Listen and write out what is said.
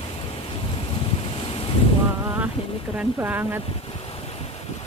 Wah, ini keren banget.